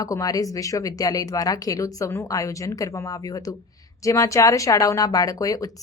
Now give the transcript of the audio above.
કુમારીઝ વિશ્વવિદ્યાલય દ્વારા ખેલોત્સવનું આયોજન કરવામાં આવ્યું હતું, જેમાં ચાર શાળાઓના બાળકોએ.